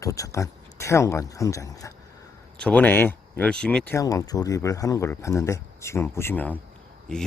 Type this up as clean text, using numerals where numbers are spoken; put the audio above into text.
도착한 태양광 현장입니다. 저번에 열심히 태양광 조립을 하는 것을 봤는데 지금 보시면 이게